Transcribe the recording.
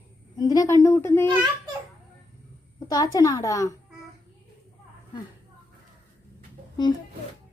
എന്തിനാ കണ്ണു കൂട്ടുന്നേ? താച്ചനാടാ.